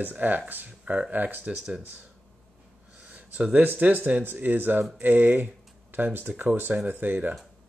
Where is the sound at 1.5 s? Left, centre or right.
Centre.